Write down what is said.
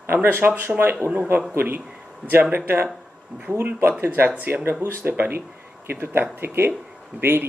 আমরা সব সময় অনুভব করি যে আমরা একটা ভুল পথে যাচ্ছি, আমরা বুঝতে পারি, কিন্তু তার থেকে বেরিয়ে।